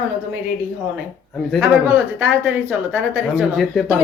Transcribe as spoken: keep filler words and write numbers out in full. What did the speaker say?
এখনো তুমি রেডি হও নাই। আবার আমি যেতে পারবো না। বলো যে তাড়াতাড়ি চলো, তাড়াতাড়ি চলো। আমি যেতে পারবো।